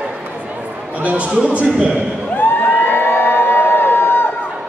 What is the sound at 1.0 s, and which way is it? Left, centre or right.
Speech, right.